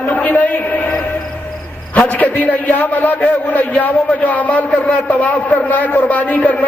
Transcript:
ही नहीं। हज के दिन अय्याम अलग है, उन अय्यामों में जो अमाल करना है, तवाफ करना है, कुर्बानी करना।